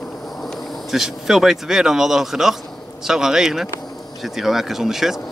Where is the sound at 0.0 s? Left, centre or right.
Centre.